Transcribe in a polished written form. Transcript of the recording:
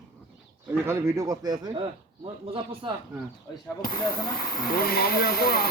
এই যে খালি ভিডিও করতে আছে। হ্যাঁ, মুজাফফর স্যার, ওই শাবকগুলো আছে না? তোর মামু এখন।